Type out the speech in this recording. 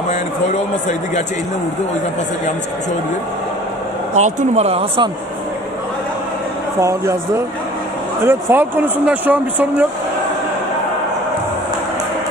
Ama yani faul olmasaydı, gerçi eline vurdu. O yüzden pas yanlış gitmiş olabilir. 6 numara Hasan faul yazdı. Evet, faul konusunda şu an bir sorun yok.